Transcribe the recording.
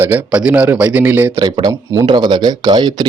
16 வயதினிலே திரைப்படம், மூன்றாவதாக காயத்ரி.